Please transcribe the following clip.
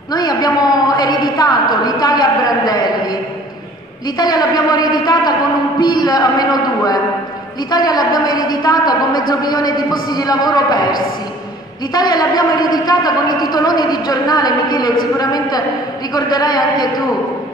Noi abbiamo ereditato l'Italia Brandelli, l'Italia l'abbiamo ereditata con un PIL a meno 2, l'Italia l'abbiamo ereditata con mezzo milione di posti di lavoro persi, l'Italia l'abbiamo ereditata con i titoloni di giornale, Michele, sicuramente ricorderai anche tu.